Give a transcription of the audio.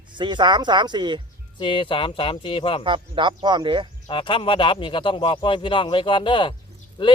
4334 4334พร้อม ครับดับพร้อมเด้ คำว่าดับนี่ก็ต้องบอกพ่อพี่น้องไว้ก่อนเด้อ